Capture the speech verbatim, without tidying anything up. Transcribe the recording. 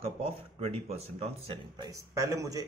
Of twenty percent on selling price. पहले मुझे।